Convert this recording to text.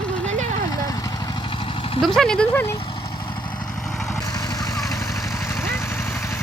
Dumsani, dumsani.